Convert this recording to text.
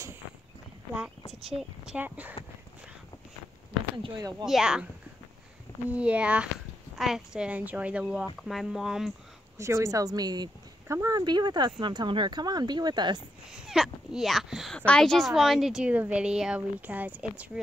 Like to chit chat. Let's enjoy the walk. Yeah. Yeah. I have to enjoy the walk. My mom. She always tells me, come on, be with us. And I'm telling her, come on, be with us. Yeah. So I just wanted to do the video because it's really.